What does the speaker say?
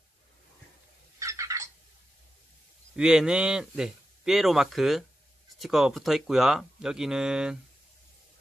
위에는 네, 삐에로 마크 스티커가 붙어 있고요. 여기는